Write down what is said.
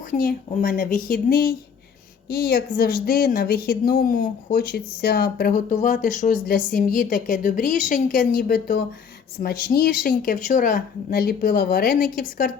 Кухні, у мене вихідний. І, як завжди, на вихідному хочеться приготувати щось для сім'ї таке добрішеньке, нібито смачнішеньке. Вчора наліпила вареників з картоплі.